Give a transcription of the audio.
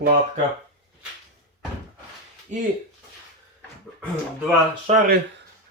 Платка. І два шари.